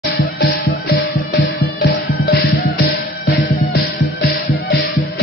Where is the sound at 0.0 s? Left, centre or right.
Left.